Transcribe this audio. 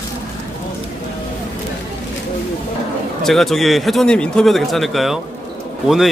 제가 저기 해조님 인터뷰도 괜찮을까요? 오늘.